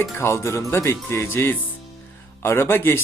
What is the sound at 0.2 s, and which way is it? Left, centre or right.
Speech, left.